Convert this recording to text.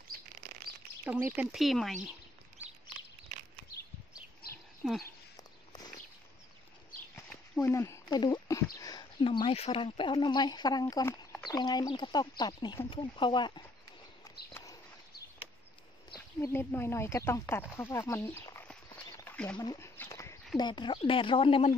ตรงนี้เป็นที่ใหม่ โอ้ย นั่น ไปดูหน่อไม้ฝรั่ง ไปเอาหน่อไม้ฝรั่งก่อน ยังไงมันก็ต้องตัดนี่เพื่อนๆ เพราะว่า นิดๆ หน่อยๆ ก็ต้องตัด เพราะว่ามัน เดี๋ยวมันแดดร้อนเนี่ยมัน